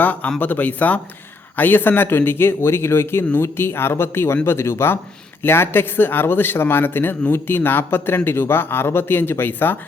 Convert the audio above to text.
50 പൈസ. ISNR 20ക്ക് ഒരു കിലോയ്ക്ക് 169 രൂപ. ലാറ്റക്സ് 60 ശതമാനത്തിന് 142 രൂപ 65 പൈസ.